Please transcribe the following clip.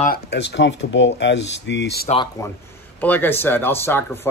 Not as comfortable as the stock one. But like I said, I'll sacrifice.